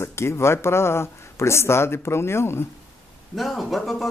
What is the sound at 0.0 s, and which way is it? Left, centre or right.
Speech, left.